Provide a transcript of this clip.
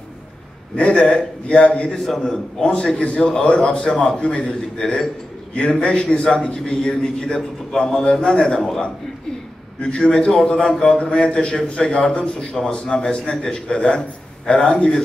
Ne de diğer 7 sanığın 18 yıl ağır hapse mahkum edildikleri 25 Nisan 2022'de tutuklanmalarına neden olan, hükümeti ortadan kaldırmaya teşebbüse yardım suçlamasına mesnet teşkil eden herhangi bir